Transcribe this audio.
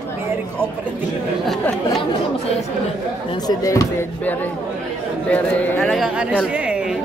Very cooperative. Yan si David, very, very Talagang ano siya eh.